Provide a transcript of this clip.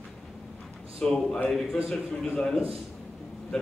So I requested few designers.